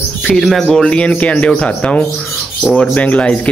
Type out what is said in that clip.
फिर मैं गोल्डियन के अंडे उठाता हूँ और बेंगलाइज के।